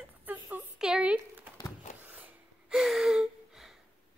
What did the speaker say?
This is so scary.